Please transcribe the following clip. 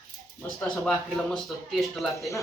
मस्त असं भाकरीला मस्त टेस्ट लागते ना.